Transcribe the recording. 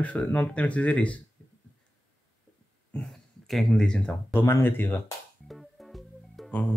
Não podemos dizer isso. Quem é que me diz então? Roma negativa.